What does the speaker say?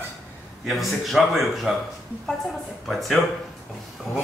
E é você que joga ou eu que jogo? Pode ser você. Pode ser eu? Então vamos.